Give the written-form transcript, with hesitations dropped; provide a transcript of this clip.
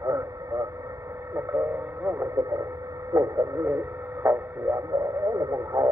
มันก็มันจะเป็นมันสมเขาเสียบ่มันเฮา